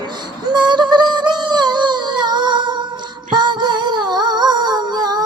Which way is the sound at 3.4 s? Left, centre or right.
Right.